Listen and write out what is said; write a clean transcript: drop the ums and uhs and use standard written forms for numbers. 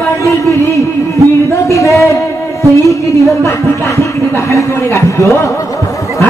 Bundle বিড়ি, বিড়ি তো দিবে, তো ই কি দিবে? কাঠি, কাঠি কি দিবে? আমি কোনে কাঠি গো? হ্যাঁ?